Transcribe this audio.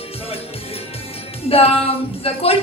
Да, закончил.